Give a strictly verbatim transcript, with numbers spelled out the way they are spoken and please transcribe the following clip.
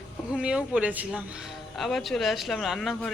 ঘুমিয়েও পড়েছিলাম, আবার চলে আসলাম রান্নাঘরে।